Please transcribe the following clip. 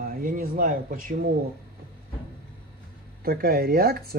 Я не знаю, почему такая реакция.